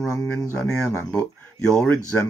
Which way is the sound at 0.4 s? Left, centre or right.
Centre.